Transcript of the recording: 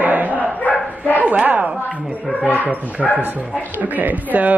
Oh, wow. I'm going to put it back up and cut this off. Okay, so.